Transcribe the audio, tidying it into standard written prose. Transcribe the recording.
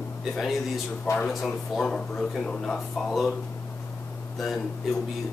If any of these requirements on the form are broken or not followed, then it will be